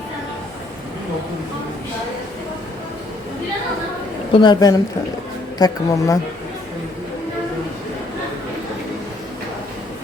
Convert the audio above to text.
Bunlar benim takımımdan.